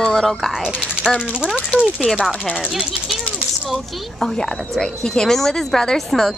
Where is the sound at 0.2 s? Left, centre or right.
Centre.